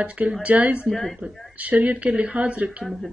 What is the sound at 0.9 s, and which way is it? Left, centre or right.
Speech, centre.